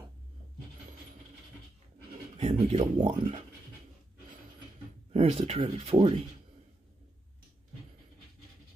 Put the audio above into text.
And we get a 1. There's the dreaded 40.